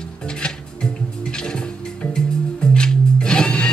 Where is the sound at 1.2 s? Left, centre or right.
Centre.